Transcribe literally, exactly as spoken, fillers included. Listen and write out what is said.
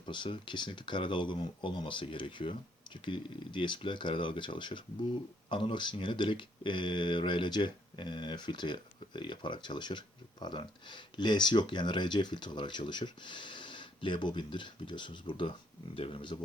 Yapısı kesinlikle kare dalga olmaması gerekiyor. Çünkü D S P'ler kare dalga çalışır. Bu analog sinyali direkt e, R L C e, filtre yaparak çalışır. Pardon. L'si yok, yani R C filtre olarak çalışır. L bobindir. Biliyorsunuz burada devremizde.